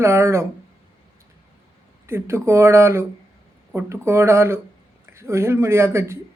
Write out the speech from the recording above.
ఆడడం, తిట్టుకోవడాలు, కొట్టుకోవడాలు సోషల్ మీడియాకి వచ్చి.